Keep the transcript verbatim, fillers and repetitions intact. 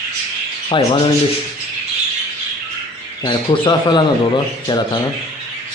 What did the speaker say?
Hayvan ölmüş. Yani kursağı falan da dolu keratanın.